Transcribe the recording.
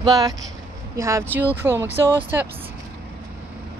Back, you have dual chrome exhaust tips.